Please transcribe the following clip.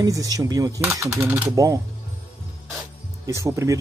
Esse chumbinho aqui, um chumbinho muito bom. Esse foi o primeiro.